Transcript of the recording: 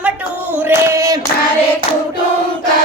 ટુરે. મારે કુટુંબ.